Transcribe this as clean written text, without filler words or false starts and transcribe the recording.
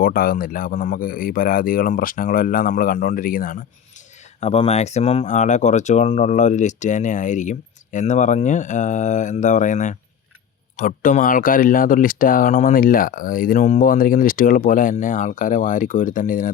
ആകുന്നില്ല. അപ്പോൾ നമുക്ക് ഈ പരാതികളും പ്രശ്നങ്ങളും എല്ലാം നമ്മൾ കണ്ടുകൊണ്ടിരിക്കുന്നതാണ്. അപ്പോൾ മാക്സിമം ആളെ കുറച്ചുകൊണ്ടുള്ള ഒരു ലിസ്റ്റ് തന്നെ ആയിരിക്കും എന്ന് പറഞ്ഞ് എന്താ പറയുന്നത്, ഒട്ടും ആൾക്കാരില്ലാത്തൊരു ലിസ്റ്റ് ആകണമെന്നില്ല. ഇതിനു മുമ്പ് വന്നിരിക്കുന്ന ലിസ്റ്റുകൾ പോലെ തന്നെ ആൾക്കാരെ വാരിക്കോരി തന്നെ ഇതിനകത്ത്.